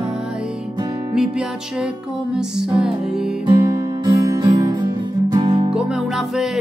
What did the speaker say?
Mi piace come sei, come una.